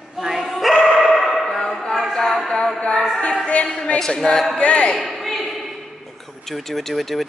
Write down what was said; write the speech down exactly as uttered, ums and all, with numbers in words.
Nice. Go, go, go, go, go. Keep the information That's like not. up. Good. Go, do it, do it, do it, do it.